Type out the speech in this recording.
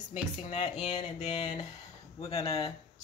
Just mixing that in, and then we're gonna